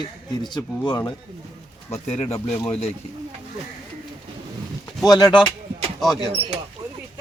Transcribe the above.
തിരിച്ച് പോവുകയാണ് ബത്തേരി WMOയിലേക്ക്. പോവല്ലേട്ടാ? ഓക്കെ.